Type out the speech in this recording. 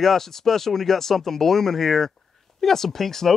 Gosh, it's special when you got something blooming here. We got some pink snow.